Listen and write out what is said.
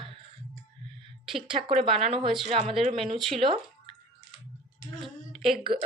ঠিকঠাক করে বানানো হয়েছিল। আমাদের মেনু ছিল এগ।